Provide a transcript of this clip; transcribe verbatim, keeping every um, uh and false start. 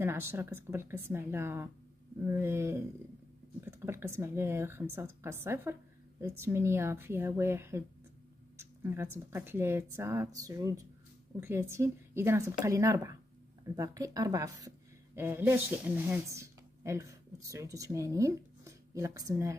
عشرة كتقبل القسمة على كتقبل القسمة على خمسة غتبقى صفر، ثمانية فيها واحد غتبقى ثلاثة، تسعود وثلاثين. إذا غتبقى لينا أربعة، الباقي أربعة. علاش؟ لأن هانت ألف وتسعود وثمانين إلا قسمناها.